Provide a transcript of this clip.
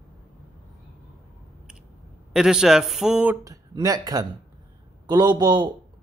It is a full Nikon global.